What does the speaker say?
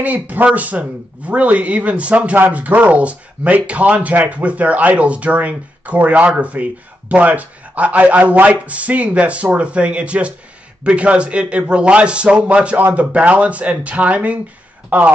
Any person, really even sometimes girls, make contact with their idols during choreography. But I like seeing that sort of thing. It just, because it relies so much on the balance and timing.